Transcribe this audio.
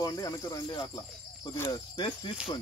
వెనక రండి, అట్లా కొద్దిగా స్పేస్ తీసుకోండి.